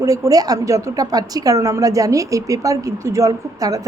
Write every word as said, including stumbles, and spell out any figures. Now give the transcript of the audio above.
করে করে আমি যতটা পারছি, কারণ আমরা জানি এই পেপার কিন্তু জল খুব তাড়াতাড়ি।